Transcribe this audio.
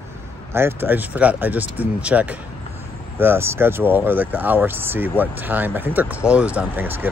I just forgot, I just didn't check the schedule or like the hours to see what time. I think they're closed on Thanksgiving.